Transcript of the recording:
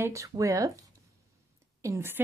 With Infinity.